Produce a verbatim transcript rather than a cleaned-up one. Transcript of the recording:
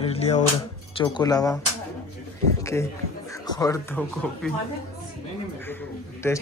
लिया और choco lava cake और दो कॉफी। टेस्ट।